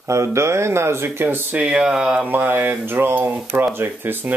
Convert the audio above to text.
How you doing? As you can see, my drone project is